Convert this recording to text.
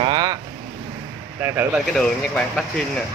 Đó. Đang thử bên cái đường nha các bạn, Bassin nè.